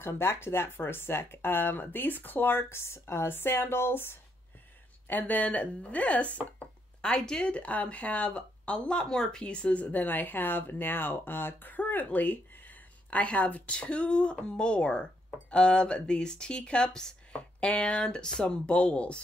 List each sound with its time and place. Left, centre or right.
0.0 s speech: left
2.7 s speech: left
5.0 s speech: left
7.2 s a woman's voice: centre
10.0 s a woman's voice: left